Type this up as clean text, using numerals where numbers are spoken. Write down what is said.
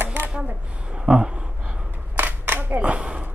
ഇതാക്കാൻ പറ്റും. ആ. ഓക്കെ അല്ലേ?